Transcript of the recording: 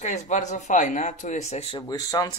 Jest bardzo fajna, tu jest jeszcze błyszcząca.